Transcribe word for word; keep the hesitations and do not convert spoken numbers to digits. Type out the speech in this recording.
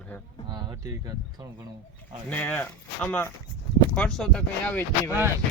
છે. હા, અઢી વીઘા થોડું ઘણું આવે. ને આમાં ખર્ચો તો કઈ આવે જ નહીં. હા.